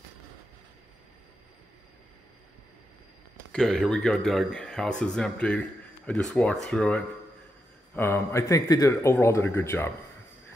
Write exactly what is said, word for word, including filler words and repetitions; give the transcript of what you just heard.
Okay, here we go, Doug. House is empty. I just walked through it. Um, I think they did overall did a good job.